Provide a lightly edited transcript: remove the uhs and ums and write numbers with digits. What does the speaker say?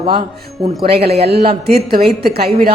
உன் குறைகளை எல்லாம் தீர்த்து வைத்து கைவிடா.